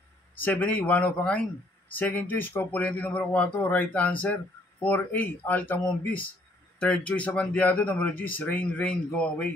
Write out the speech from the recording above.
7A, One of a Kind. Second choice, Copolente numero 4, Right Answer. 4A, Altamont Beast. Third choice sa Bandiado, numero 10, Rain Rain Go Away.